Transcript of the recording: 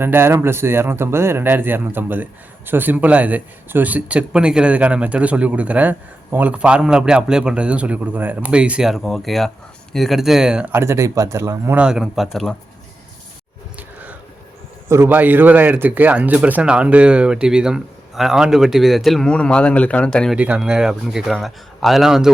2000 plus 250, 2250. So சிம்பிளாக இது. So check பண்ணிக்கிறதுக்கான method சொல்லிக் கொடுக்குறேன் உங்களுக்கு. ஃபார்முலா அப்படியே அப்ளை பண்ணுறதுன்னு சொல்லிக் கொடுக்குறேன். ரொம்ப ஈஸியாக இருக்கும். ஓகேயா? இதுக்கடுத்து அடுத்த டைப் பார்த்துடலாம். மூணாவது கணக்கு பார்த்துடலாம். ரூபாய் 20,000க்கு 5% ஆண்டு வட்டி வீதத்தில் 3 மாதங்களுக்கான தனி வட்டி காணுங்க அப்படின்னு கேட்குறாங்க. அதெல்லாம் வந்து.